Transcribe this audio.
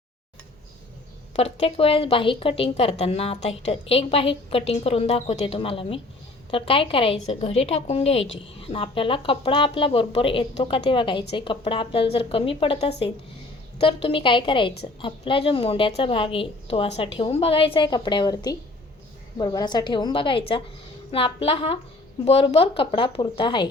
प्रत्येक वेळेस बाही कटिंग करताना, आता इथं एक बाही कटिंग करून दाखवते तुम्हाला मी. तर काय करायचं, घडी टाकून घ्यायची आणि आपल्याला कपडा आपला बरोबर येतो का ते बघायचं आहे. कपडा आपल्याला जर कमी पडत असेल तर तुम्ही काय करायचं, आपला जो मोंड्याचा भाग आहे तो असा ठेवून बघायचा आहे कपड्यावरती, बरोबर असा ठेवून बघायचा आणि आपला हा बरोबर कपडा पुरता आहे.